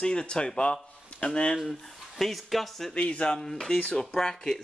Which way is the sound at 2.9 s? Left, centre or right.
Left.